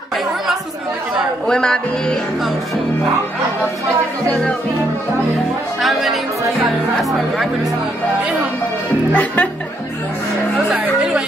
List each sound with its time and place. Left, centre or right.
1.5 s music: centre
4.3 s music: centre
5.8 s speech: centre
9.1 s speech: centre